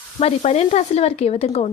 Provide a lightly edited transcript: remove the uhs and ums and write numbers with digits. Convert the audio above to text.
మరి 12 రాశుల వారికి ఏ విధంగా